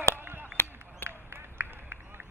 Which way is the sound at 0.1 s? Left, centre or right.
Right.